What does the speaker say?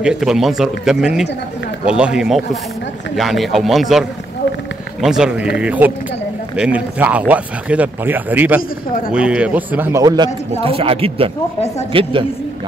جئت بالمنظر قدام مني، والله موقف يعني أو منظر يخض، لأن البتاعه واقفة كده بطريقة غريبة، وبص مهما أقول لك مرتفعة جدا جدا.